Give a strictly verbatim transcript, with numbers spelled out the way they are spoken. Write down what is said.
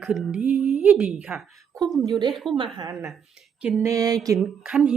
ขึ้นดีดีค่ะ คุมอยู่เดะคุมอาหารน่ะ กินแหน่กินคัน